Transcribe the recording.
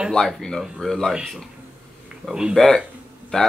Life, you know, real life. So, but we back.